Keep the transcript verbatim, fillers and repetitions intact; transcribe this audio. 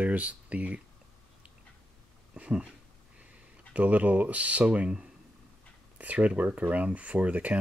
There's the hmm, the little sewing thread work around for the